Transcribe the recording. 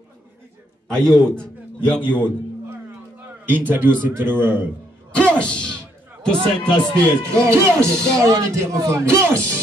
A youth, young youth, introduce him to the world. Crush to center stage. Crush! Crush!